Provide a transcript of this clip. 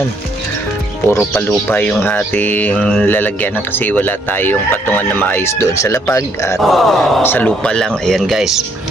Puro palupa yung ating lalagyan kasi wala tayong patungan na maayos doon sa lapag at sa lupa lang. Ayan guys.